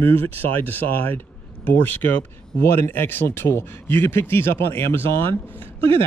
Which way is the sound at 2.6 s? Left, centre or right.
Left.